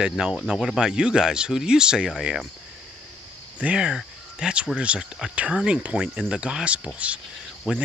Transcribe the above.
Now what about you guys? Who do you say I am? There, that's where there's a turning point in the Gospels. When